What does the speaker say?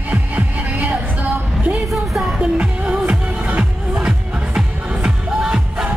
Please don't stop the music.